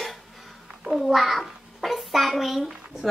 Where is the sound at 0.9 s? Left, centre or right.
Centre.